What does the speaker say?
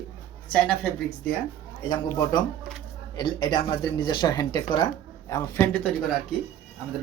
China fabrics দিয়ে। এই যে আমাকে বটম, এটা আমাদের নিজস্ব হ্যান্ডটেক করা, আমার ফ্রেন্ডে তৈরি করা আর কি আমাদের।